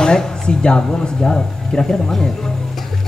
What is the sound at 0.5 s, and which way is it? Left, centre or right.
Speech, left.